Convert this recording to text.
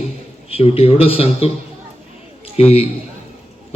शेवटी एवढंच सांगतो की.